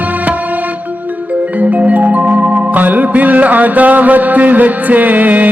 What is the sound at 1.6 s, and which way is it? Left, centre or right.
Music, right.